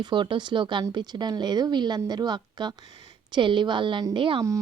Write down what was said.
ఫొటోస్లో కనిపించడం లేదు. వీళ్ళందరూ అక్క చెల్లి వాళ్ళండి.